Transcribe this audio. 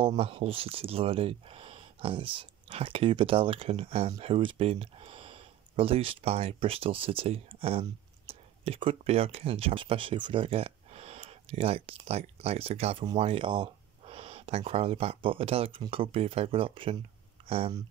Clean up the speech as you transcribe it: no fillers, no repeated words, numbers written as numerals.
Former Hull City loanee, as Hakeeb Adelakun, who has been released by Bristol City. It could be okay in the Championship, especially if we don't get like to Gavin White or Dan Crowley back, but Adelakun could be a very good option.